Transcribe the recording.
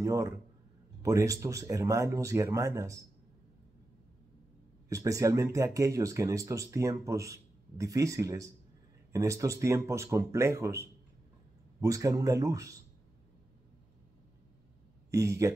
Señor, por estos hermanos y hermanas, especialmente aquellos que en estos tiempos difíciles, en estos tiempos complejos, buscan una luz y que